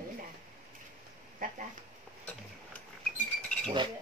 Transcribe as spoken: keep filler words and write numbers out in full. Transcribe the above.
Nè. Sắp đó.